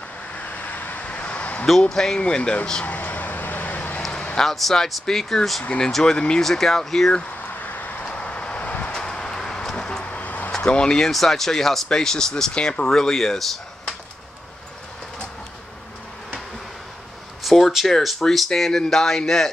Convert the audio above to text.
Dual pane windows. Outside speakers, you can enjoy the music out here. Go on the inside, show you how spacious this camper really is. Four chairs, freestanding dinette.